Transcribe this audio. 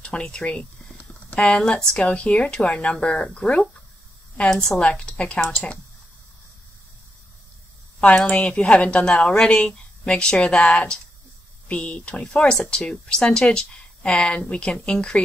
23. And let's go here to our number group and select accounting. Finally, if you haven't done that already, make sure that B24 is set to percentage, and we can increase.